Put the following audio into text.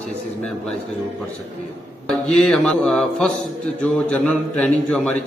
में एम्प्लॉइज की जरूरत पड़ सकती है। ये हमारा फर्स्ट जो जनरल ट्रेनिंग जो हमारी।